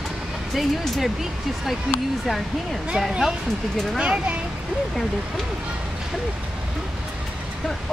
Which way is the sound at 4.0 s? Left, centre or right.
Right.